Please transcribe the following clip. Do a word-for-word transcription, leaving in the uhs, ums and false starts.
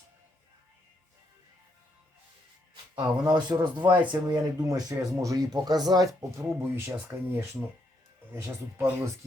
А, вона ось роздувається, але я не думаю, що я зможу її показати. Попробую зараз, звісно. Я зараз тут пару листків.